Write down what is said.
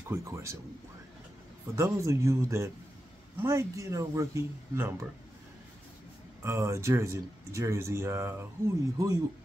Quick question. For those of you that might get a rookie number, jersey, who you?